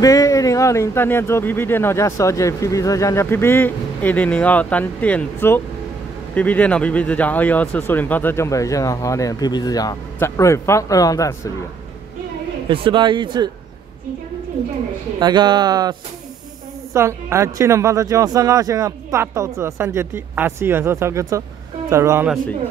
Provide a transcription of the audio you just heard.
B1020单电珠 PP 电头加12节 PP 车厢加 PP 1002单电珠 PP 电脑 PP 之奖212次树林发车江北线啊，花莲 PP 之奖在瑞芳站10里，481次，那个上啊，708的叫3号线啊，8道子3节 D RC 元素超个车，在瑞芳站11。